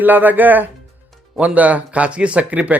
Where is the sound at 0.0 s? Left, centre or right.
Right.